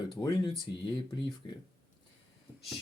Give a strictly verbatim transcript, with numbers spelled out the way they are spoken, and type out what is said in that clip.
Утворенню цієї плівки.